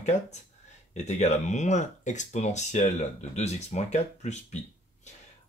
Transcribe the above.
4 est égal à moins exponentielle de 2x moins 4 plus pi.